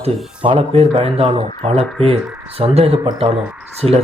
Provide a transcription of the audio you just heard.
பல பேர் பயந்தாலும், பல பேர் சந்தேகப்பட்டாலும், சிலர்.